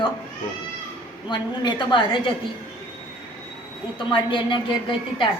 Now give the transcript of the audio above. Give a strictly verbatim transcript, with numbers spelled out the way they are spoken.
મને હું મેં તો બહાર જ હતી. હું તો મારી બેનના ઘેર ગઈ હતી ત્યાર.